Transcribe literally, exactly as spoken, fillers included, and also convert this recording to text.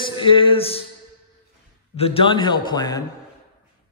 This is the Dunhill plan.